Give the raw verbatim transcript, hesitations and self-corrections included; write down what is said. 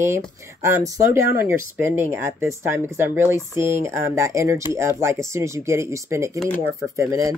Um, slow down on your spending at this time, because I'm really seeing um, that energy of like, as soon as you get it, you spend it. Give me more for feminine.